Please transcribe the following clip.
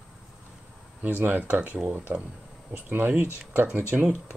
Не знает, как его там установить, как натянуть.